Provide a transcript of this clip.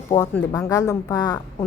పోతుంది. బంగాళదుంప.